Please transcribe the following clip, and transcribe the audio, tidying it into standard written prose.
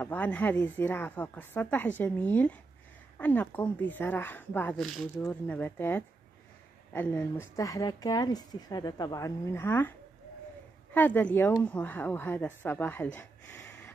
طبعا هذه الزراعة فوق السطح، جميل أن نقوم بزرع بعض البذور النباتات المستهلكة للاستفادة طبعا منها هذا اليوم أو هذا الصباح.